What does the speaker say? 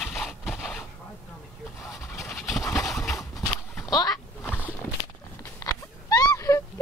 What?